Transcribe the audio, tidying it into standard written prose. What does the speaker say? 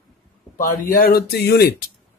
পার ইয়ার হচ্ছে ইউনিট।